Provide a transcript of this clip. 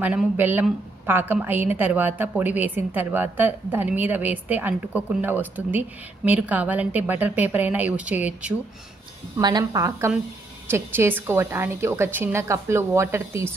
మనము బెల్లం పాకం అయిన తర్వాత పొడి వేసిన తర్వాత దాని మీద వేస్తే అంటుకోకుండా వస్తుంది. మీరు కావాలంటే బటర్ పేపర్ అయినా యూజ్ చేయొచ్చు. మనం పాకం చెక్ చేసుకోవటానికి ఒక చిన్న కప్లో వాటర్.